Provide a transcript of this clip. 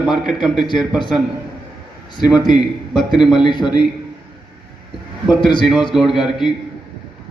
Market committee chairperson Shrimati Battini Malleswari, Battini Srinivas Goud గారికి,